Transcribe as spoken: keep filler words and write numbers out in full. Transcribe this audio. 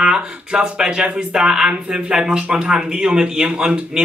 Klopft bei Jeffree Star an, filmt vielleicht noch spontan ein Video mit ihm und nehmt